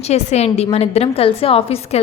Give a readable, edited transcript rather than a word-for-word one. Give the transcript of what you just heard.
చేసేయండి, మనిద్దరం కలిసి ఆఫీస్కి.